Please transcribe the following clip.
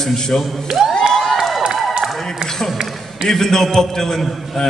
Show. There you go. Even though Bob Dylan